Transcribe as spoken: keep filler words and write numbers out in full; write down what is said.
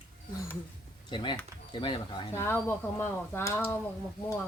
เห็นไหมเห็นไหมจะมาขายให้ เช้าบอกเขาเมาเช้าบอกหมกม่วง